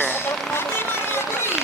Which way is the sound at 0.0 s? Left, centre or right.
Left.